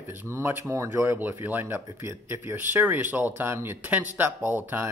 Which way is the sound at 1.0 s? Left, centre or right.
Right.